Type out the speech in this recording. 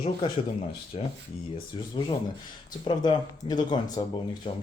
Orzełka 17 jest już złożony. Co prawda nie do końca, bo nie chciałem.